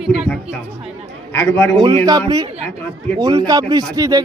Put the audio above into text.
থাকতাম। একবার উল্কা বৃষ্টি।